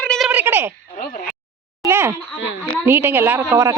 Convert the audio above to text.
ನಿಂದ್ರ ಬರ್ರಿ ಈ ಕಡೆ. ಇಲ್ಲ, ನೀಟಾಗಿ ಎಲ್ಲಾರು ಕವರ್.